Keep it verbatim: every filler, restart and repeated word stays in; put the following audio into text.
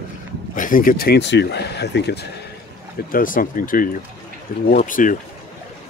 I think it taints you. I think it, it does something to you. It warps you.